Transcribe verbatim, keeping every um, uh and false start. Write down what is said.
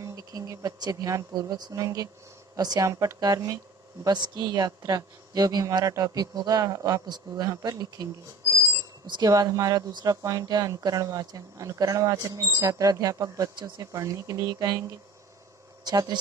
लिखेंगे, बच्चे ध्यानपूर्वक सुनेंगे। और श्यामपट्ट कार्य में बस की यात्रा, जो भी हमारा टॉपिक होगा आप उसको यहाँ पर लिखेंगे। उसके बाद हमारा दूसरा पॉइंट है अनुकरण वाचन। अनुकरण वाचन में छात्राध्यापक बच्चों से पढ़ने के लिए कहेंगे। छात्र।